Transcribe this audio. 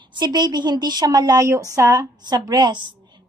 Si baby hindi siya malayo sa breast.